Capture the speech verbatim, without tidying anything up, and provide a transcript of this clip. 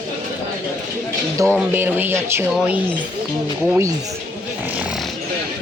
দম বের হয়ে যাচ্ছে। ওই ওই।